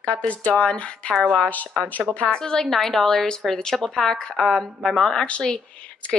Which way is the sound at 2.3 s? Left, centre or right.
Centre.